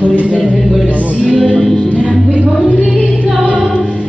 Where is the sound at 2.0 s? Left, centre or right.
Right.